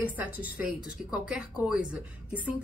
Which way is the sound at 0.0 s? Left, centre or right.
Centre.